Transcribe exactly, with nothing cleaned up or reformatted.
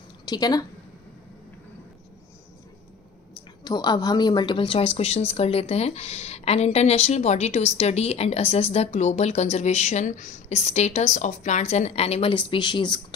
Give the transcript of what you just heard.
ठीक है ना। तो अब हम ये multiple choice questions कर लेते हैं। An international body to study and assess the global conservation status of plants and animal species.